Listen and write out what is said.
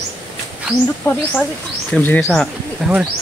Nindot pari pari. Sino sini sa? Ay, wala.